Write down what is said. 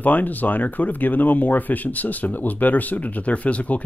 Divine designer could have given them a more efficient system that was better suited to their physical